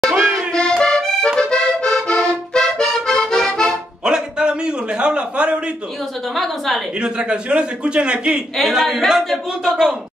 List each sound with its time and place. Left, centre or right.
0.1 s music: centre
0.5 s music: centre
0.8 s accordion: centre
4.0 s a sound: centre
6.3 s a woman's voice: centre
7.0 s a man's voice: centre
8.5 s a woman's voice: centre